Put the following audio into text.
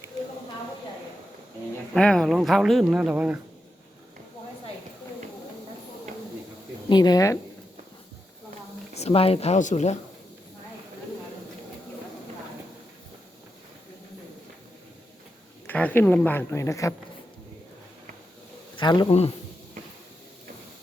รองเท้าลื่นนะแต่ว่า นี่แหละ สบายเท้าสุดแล้ว ขาขึ้นลำบากหน่อยนะครับ ขาลง